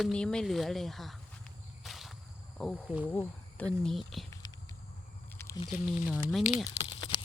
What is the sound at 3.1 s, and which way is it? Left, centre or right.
Speech, centre.